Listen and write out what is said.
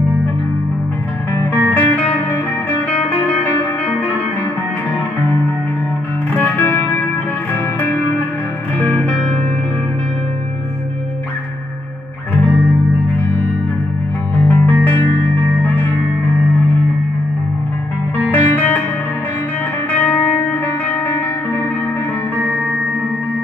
(no speech)